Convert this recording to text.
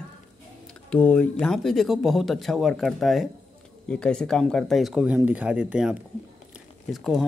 तो यहाँ पे देखो बहुत अच्छा वर्क करता है। ये कैसे काम करता है इसको भी हम दिखा देते हैं आपको। इसको हम।